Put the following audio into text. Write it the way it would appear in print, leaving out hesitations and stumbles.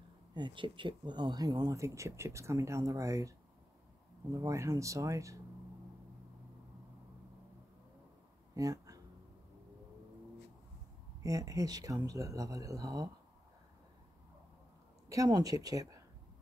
Yeah, Chipchip. Oh, hang on. I think Chipchip's coming down the road. On the right-hand side. Yeah. Yeah, here she comes. Look, love her little heart. Come on, Chipchip.